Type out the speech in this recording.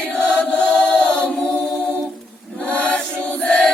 Додому, нашу.